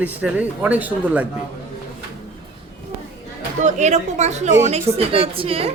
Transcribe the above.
স্টাইলে অনেক সুন্দর লাগবে। তো এরকম আসলে অনেক সেট আছে।